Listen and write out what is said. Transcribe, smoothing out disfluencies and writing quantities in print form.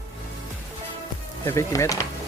ใส่พริกกี่เม็ด